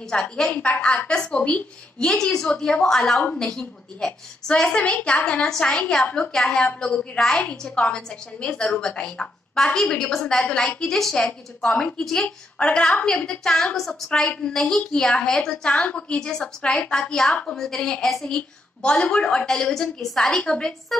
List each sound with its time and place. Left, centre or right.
0.1 s a woman's voice: centre
2.3 s a woman's voice: centre
5.4 s a woman's voice: centre
6.3 s a woman's voice: centre
14.2 s a woman's voice: centre